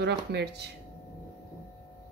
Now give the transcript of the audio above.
सुरख मिर्च।